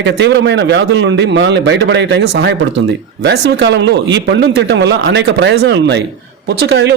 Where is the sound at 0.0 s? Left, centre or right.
Right.